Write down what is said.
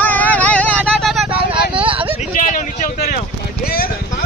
नीचे आ जाओ, नीचे उतर जाओ।